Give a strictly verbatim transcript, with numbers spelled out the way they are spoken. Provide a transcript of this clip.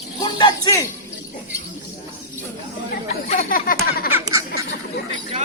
குண்டச்சி.